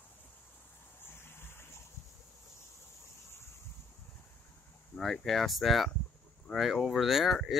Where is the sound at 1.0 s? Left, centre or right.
Left.